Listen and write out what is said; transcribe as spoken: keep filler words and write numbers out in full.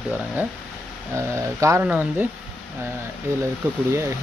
வராங்க. காரணம் வந்து இதில் இருக்கக்கூடிய.